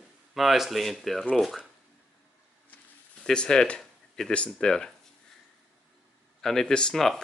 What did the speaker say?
Nicely in there, look. This head, it isn't there. And it is snap.